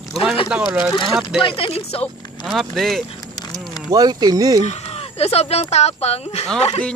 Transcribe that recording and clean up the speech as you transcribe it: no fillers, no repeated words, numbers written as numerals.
Gumamit ako ron. Ang hapde. Whitening soap. Ang hapde. Whitening. So, sobrang tapang. Ang hapde.